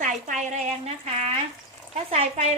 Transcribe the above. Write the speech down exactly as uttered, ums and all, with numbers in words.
ส่ไฟแรงนะคะ ถ้าใส่ไฟ